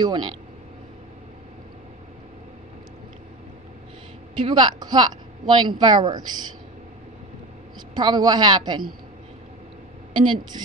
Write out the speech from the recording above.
Doing it. People got caught lighting fireworks. That's probably what happened. And it's